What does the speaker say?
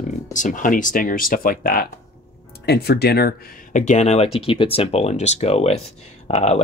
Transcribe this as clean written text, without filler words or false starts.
some honey stingers, stuff like that. And for dinner, again, I like to keep it simple and just go with